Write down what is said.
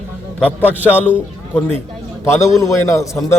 ప్రతిపక్షాలు కొన్ని పదవులు పోయిన సందర్భ.